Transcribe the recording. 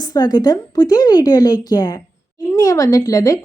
സ്വാഗതം പുതിയ വീഡിയോയിലേക്ക്. ഇന്ന് ഞാൻ വന്നിട്ടുള്ളത്